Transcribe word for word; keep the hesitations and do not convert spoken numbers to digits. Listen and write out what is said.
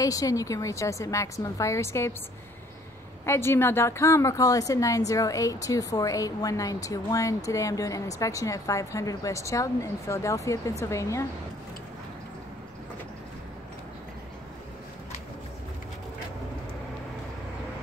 You can reach us at maximum fire escapes at gmail dot com or call us at nine zero eight, two four eight, one nine two one. Today I'm doing an inspection at five hundred West Chelten in Philadelphia, Pennsylvania.